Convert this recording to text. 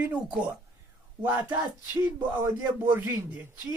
و کۆ. واتا چین بۆ ئەوە دێ، بۆ ژین دێ. چین.